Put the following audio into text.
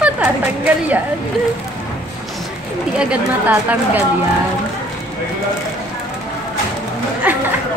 Matatanggal yan. Hindi agad matatanggal yan.